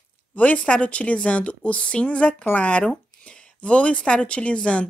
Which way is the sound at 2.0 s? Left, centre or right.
Left.